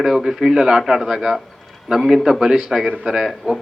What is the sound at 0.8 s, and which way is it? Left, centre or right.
A man's voice, centre.